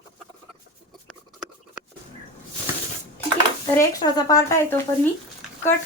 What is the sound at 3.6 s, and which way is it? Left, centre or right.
Speech, centre.